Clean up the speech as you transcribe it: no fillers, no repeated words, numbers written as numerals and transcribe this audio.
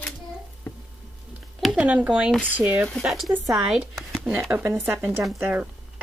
Okay, then I'm going to put that to the side. I'm going to open this up and dump the